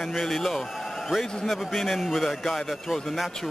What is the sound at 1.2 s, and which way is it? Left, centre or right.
Speech, centre.